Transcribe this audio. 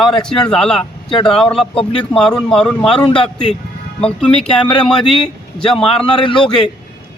Accident झाला, त्या ड्रायव्हरला पब्लिक मारून मारून मारून टाकते. मग तुम्ही कॅमेऱ्यामध्ये ज्या मारणारे लोक आहे.